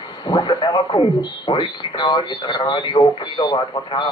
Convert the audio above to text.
With the Erko, Italien Radio Kilowatt und